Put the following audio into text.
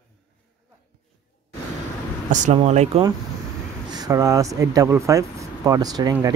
আসসালামু আলাইকুম। স্বরাজ 855 power steering গাড়ি।